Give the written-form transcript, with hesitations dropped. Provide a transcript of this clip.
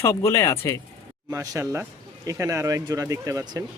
সবগুলোই আছে মাশাআল্লাহ। এখানে আরো এক জোড়া দেখতে পাচ্ছেন।